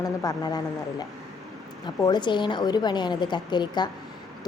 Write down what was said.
പറഞ്ഞു തരാനൊന്നും അറിയില്ല. അപ്പോൾ ഓൾ ചെയ്യണ ഒരു പണിയാണിത്, കക്കരിക്ക.